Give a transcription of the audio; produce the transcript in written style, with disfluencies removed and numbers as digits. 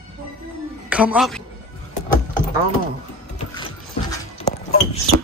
Come up. I don't know.